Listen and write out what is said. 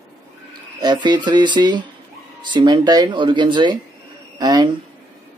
Fe3C cementite, or you can say, and